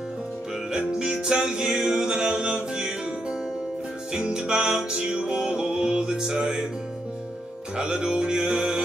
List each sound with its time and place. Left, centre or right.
0.7 s music: centre
7.7 s music: centre